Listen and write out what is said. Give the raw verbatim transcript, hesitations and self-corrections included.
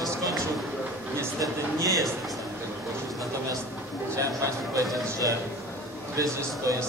Skończył. Niestety nie jestem w stanie tego ogłosić, natomiast chciałem Państwu powiedzieć, że kryzys to jest